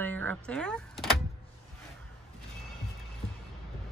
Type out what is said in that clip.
Layer up there.